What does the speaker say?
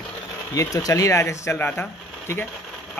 ये तो चल ही रहा है जैसे चल रहा था, ठीक है।